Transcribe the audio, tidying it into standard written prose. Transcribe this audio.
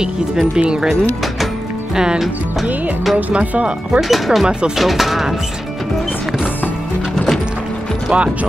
He's been being ridden and he grows muscle. Horses grow muscle so fast. Watch.